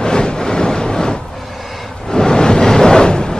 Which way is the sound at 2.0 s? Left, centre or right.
Centre.